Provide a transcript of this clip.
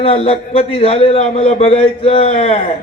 लखपती झालेला आम्हाला बघायचं आहे.